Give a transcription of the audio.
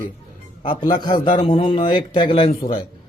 आपला खासदार म्हणून एक टॅगलाईन सुरू आहे.